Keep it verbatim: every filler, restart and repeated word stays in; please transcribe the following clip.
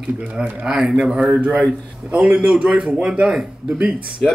Keep it a hundred. I ain't never heard Dre. I only know Dre for one thing, the beats. Yeah.